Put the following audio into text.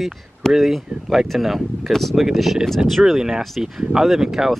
Really like to know, because look at this shit. It's really nasty. I live in California.